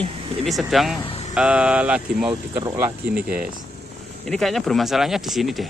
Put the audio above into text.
Ini sedang lagi mau dikeruk lagi nih guys. Ini kayaknya bermasalahnya di sini deh.